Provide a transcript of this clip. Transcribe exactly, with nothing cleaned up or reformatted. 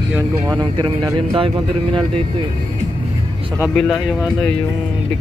Yun kung anong terminal. Yung dami pang terminal dito eh. Sa kabila yung ano, yung.